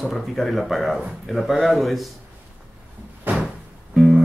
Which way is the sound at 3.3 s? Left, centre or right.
Right.